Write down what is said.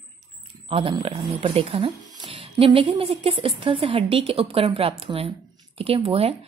आदमगढ़ हमने ऊपर देखा ना। निम्नलिखित में से किस स्थल से हड्डी के उपकरण प्राप्त हुए हैं? ठीक है, वो है